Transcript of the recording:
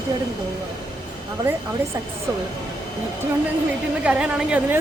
പോവുക, അവിടെ സക്സസ് ഉള്ളൂ. നെറ്റ് കൊണ്ട് വീട്ടിൽ നിന്ന് കരയാനാണെങ്കിൽ അതിനെ.